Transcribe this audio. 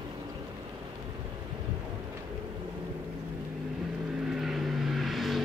(no speech)